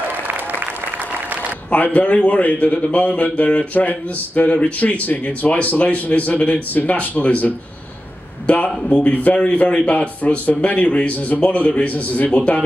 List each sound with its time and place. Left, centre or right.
1.7 s a man's voice: left
12.3 s a man's voice: left